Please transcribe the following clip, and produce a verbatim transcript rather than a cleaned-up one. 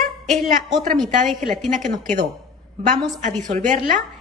Es la otra mitad de gelatina que nos quedó. Vamos a disolverla.